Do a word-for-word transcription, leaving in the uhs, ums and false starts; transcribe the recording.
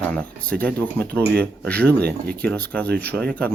Сидять двохметрові жили, які розказують, що а яка